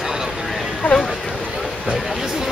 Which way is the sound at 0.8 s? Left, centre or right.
Left.